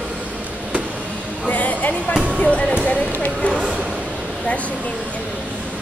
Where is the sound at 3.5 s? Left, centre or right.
Right.